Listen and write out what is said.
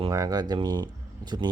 มาก็จะมีชุดนี้